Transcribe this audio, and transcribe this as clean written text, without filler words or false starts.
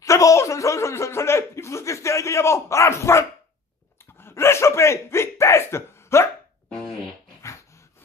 C'est bon, je l'ai. Il faut se tester régulièrement. Ah, j'ai chopé. Vite, teste. Ah.